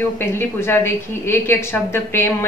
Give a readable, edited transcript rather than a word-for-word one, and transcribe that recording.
वो पहली पूजा देखी, एक एक शब्द प्रेम।